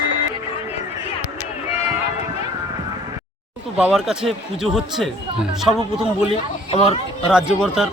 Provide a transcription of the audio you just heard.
তো বাবার কাছে পুজো হচ্ছে। সর্বপ্রথম বলি আমার রাজ্যবর্তার।